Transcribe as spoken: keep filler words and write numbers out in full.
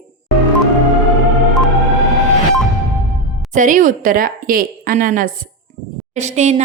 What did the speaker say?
ಸರಿ ಉತ್ತರ ಎ ಅನಾನಸ್. ಪ್ರಶ್ನೆ.